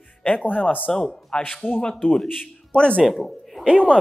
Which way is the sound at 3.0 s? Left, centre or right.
Centre.